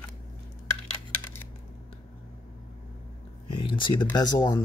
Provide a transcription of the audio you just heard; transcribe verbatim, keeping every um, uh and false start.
You can see the bezel on